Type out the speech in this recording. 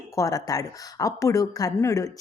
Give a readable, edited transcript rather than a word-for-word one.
కోరతాడు. అప్పుడు కర్ణుడు.